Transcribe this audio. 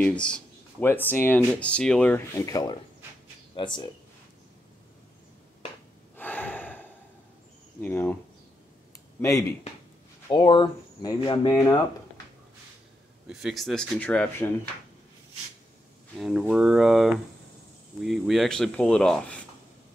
Needs wet sand, sealer, and color. That's it. You know, maybe. Or maybe I man up, we fix this contraption, and we actually pull it off.